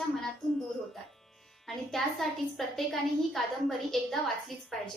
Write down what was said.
मनातून दूर होतात आणि त्यासाठीच प्रत्येकाने ही कादंबरी एकदा वाचलीच पाहिजे.